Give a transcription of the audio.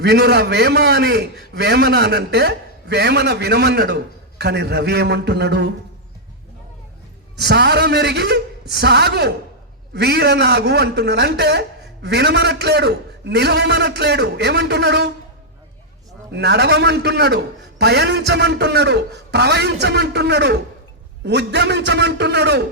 వినుర వేమ అని వేమన అనంటే వేమన వినమన్నాడు. కానీ రవి ఏమంటున్నాడు? సారమెరిగి సాగు వీరనాగు అంటున్నాడు. అంటే వినమనట్లేడు, నిలవమనట్లేడు. ఏమంటున్నాడు? నడవమంటున్నాడు, పయనించమంటున్నాడు, ప్రవహించమంటున్నాడు, ఉద్యమించమంటున్నాడు.